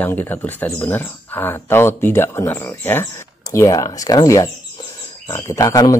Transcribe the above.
Yang kita tulis tadi benar atau tidak benar ya. Ya, sekarang lihat. Nah, kita akan